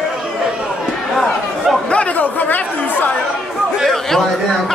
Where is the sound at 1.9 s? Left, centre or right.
Left.